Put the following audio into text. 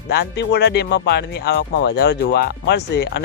દાંતીવાડા ડેમમાં પાણીની આવકમાં વધારો જોવા મળશે અને.